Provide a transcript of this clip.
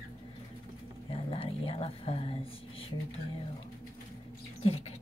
You got a lot of yellow fuzz. You sure do. You did a good